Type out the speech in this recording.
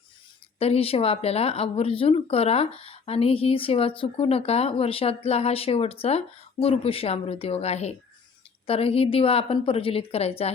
तर ही सेवा आपल्याला आवर्जून करा आणि ही सेवा चुकू नका. वर्षातला हा शेवटचा गुरुपुष्य अमृत योग आहे. तर ही दिवा आपण प्रज्वलित करायचा आहे.